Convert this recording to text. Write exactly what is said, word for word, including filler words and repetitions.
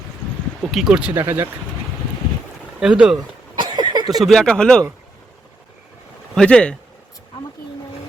ও কি করছে দেখা যাক। এহুদো, তো ছবি আঁকা হলো? হয়েছে? আমাকে।